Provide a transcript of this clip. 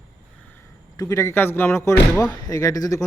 টুকিটাকি কাজগুলো আমরা করে দেবো। এই গাড়িটি যদি কোনো